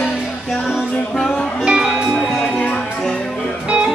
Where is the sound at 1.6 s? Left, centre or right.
Centre.